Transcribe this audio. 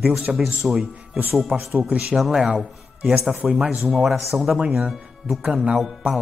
Deus te abençoe. Eu sou o pastor Cristiano Leal e esta foi mais uma oração da manhã do canal Palavra.